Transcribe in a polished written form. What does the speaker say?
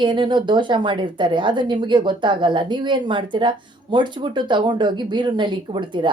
ಏನೇನೋ ದೋಷ ಮಾಡಿರ್ತಾರೆ, ಅದು ನಿಮಗೆ ಗೊತ್ತಾಗಲ್ಲ. ನೀವೇನು ಮಾಡ್ತೀರಾ, ಮಡ್ಚ್ಬಿಟ್ಟು ತಗೊಂಡೋಗಿ ಬೀರಿನಲ್ಲಿ ಇಕ್ಬಿಡ್ತೀರಾ.